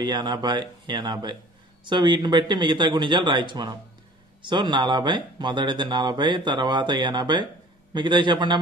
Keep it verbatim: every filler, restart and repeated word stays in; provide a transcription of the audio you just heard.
ఎనభై, ఎనభై. సో వీటిని బట్టి మిగతా గుణిజాలు రాయొచ్చు మనం. సో నలభై, మొదటిది నలభై, తర్వాత ఎనభై, మిగతా చెప్పండి.